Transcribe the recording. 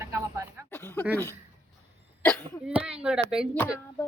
மறக்காம பாருங்க. இதுதான் எங்களோட பெஞ்ச்.